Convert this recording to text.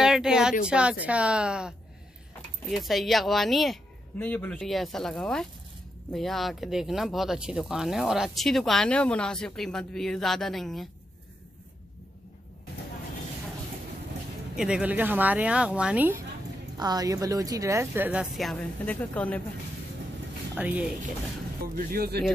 Shirt है। अच्छा अच्छा, ये सही अफगानी है? नहीं, ये बलूची। ये ऐसा लगा हुआ है भैया, आके देखना, बहुत अच्छी दुकान है और अच्छी दुकान है और मुनासिब कीमत भी है, ज़्यादा नहीं है। ये देखो, लेकिन हमारे यहाँ अफगानी और ये बलोची ड्रेस दस्तियाब है, देखो कोने पे। और ये एक है वीडियो।